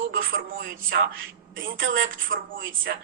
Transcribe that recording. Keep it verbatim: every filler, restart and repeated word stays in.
Формуються, інтелект формується.